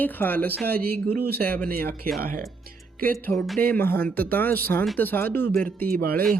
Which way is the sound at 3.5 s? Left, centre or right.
Left.